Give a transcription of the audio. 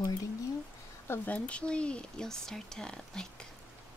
Rewarding you, eventually you'll start to like.